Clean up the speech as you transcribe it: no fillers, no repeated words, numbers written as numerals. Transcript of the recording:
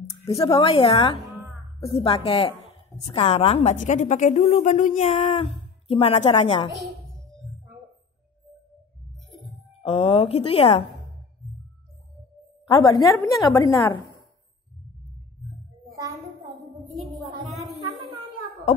Besok bawa ya. Terus dipakai. Sekarang Mbak Cika dipakai dulu bandunya. Gimana caranya? Oh, gitu ya. Kalau Mbak Dinar punya nggak Mbak Dinar? Ini buat nari. Oh,